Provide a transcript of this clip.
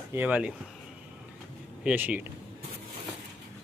ये वाली ये शीट।